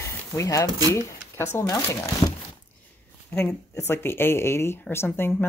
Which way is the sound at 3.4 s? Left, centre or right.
Left.